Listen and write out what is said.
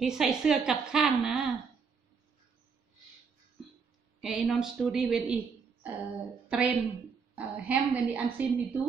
Ich ใส่เสื้อกลับข้างนะ I non studie wenn ich train Hemd, wenn ich anziehen wie du.